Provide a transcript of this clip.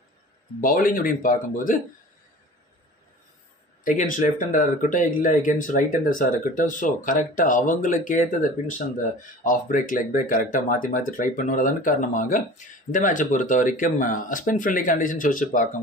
Bowling அப்படின்னு பார்க்கும்போது against left ஹேண்டராக இருக்கட்டும், இல்லை எகென்ஸ்ட் ரைட் ஹேண்டர்ஸாக இருக்கட்டும், ஸோ கரெக்டாக அவங்களுக்கு ஏற்ற பின்ஸ் அந்த off break leg break கரெக்டாக மாற்றி மாற்றி ட்ரை பண்ணுவதன் காரணமாக இந்த மேட்சை பொறுத்த வரைக்கும் spin friendly conditions வச்சு பார்க்கும்.